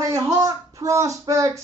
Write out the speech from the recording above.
Hot Prospects.